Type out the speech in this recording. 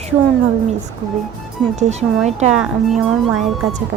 ভীষণভাবে মিস করি যে সময়টা আমি আমার মায়ের কাছে।